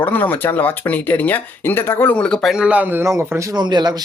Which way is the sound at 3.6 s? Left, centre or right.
Right.